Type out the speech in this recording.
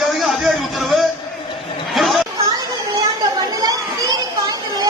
அதிகாரி உத்தரவு. காளைகள் விளையாண்ட மண்ணில சீறி பாய்ந்து.